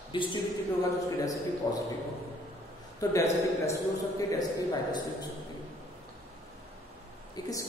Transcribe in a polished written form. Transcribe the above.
Distributed होगा तो उसकी डेंसिटी पॉजिटिव होगी। तो डेंसिटी प्लस भी हो सकती है, डेंसिटी माइनस भी हो सकती है। एक।